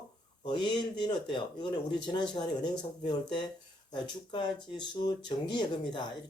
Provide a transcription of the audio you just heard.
ELD는 어때요? 이거는 우리 지난 시간에 은행 상품 배울 때 주가지수 정기예금이다.